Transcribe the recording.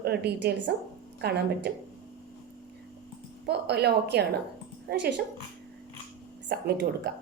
ഡീറ്റെയിൽസും കാണാൻ പറ്റും. അപ്പോൾ എല്ലാം ഓക്കെയാണ്. അതിനുശേഷം സബ്മിറ്റ് കൊടുക്കുക.